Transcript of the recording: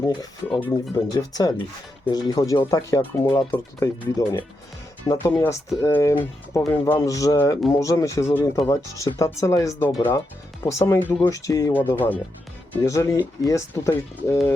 Ogniw będzie w celi, jeżeli chodzi o taki akumulator tutaj w bidonie. Natomiast powiem Wam, że możemy się zorientować, czy ta cela jest dobra po samej długości jej ładowania. Jeżeli jest tutaj